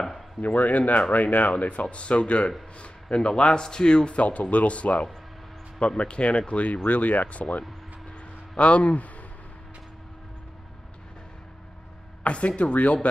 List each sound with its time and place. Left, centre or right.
0.6 s speech: left
12.2 s speech: left